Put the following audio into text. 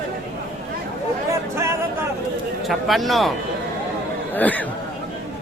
56।